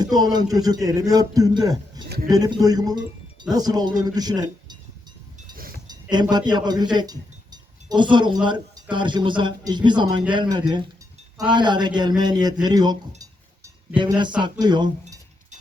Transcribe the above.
Olan çocuk elimi öptüğünde benim duygumu nasıl olduğunu düşünen, empati yapabilecek o sorunlar karşımıza hiçbir zaman gelmedi. Hala da gelmeye niyetleri yok. Devlet saklıyor.